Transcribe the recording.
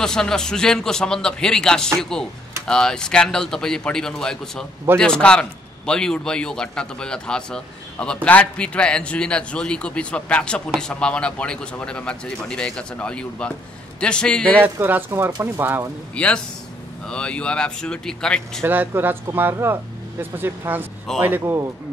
रोशन र सुजेनको सम्बन्ध फेरि गाँसिएको स्क्यान्डल तपाईँले पढिरहनु भएको छ। त्यसकारण बलिउडमा यो घटना तपाईँलाई थाहा छ। अब ब्राड पिट र एन्जेलिना जोलीको बिचमा प्याचअप हुने सम्भावना बढेको छ भनेर मान्छेले भनिरहेका छन् हलिउडमा। त्यसैले बेलायतको राजकुमार पनि भयो नि। Yes, you are absolutely correct. बेलायतको राजकुमार र त्यसपछि फ्रान्स अहिलेको।